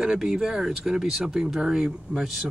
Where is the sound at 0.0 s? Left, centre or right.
Centre.